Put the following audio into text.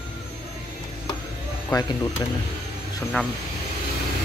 Quay cái nút bên này, số 5.